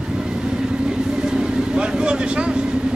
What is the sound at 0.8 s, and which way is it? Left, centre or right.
Vehicle, centre.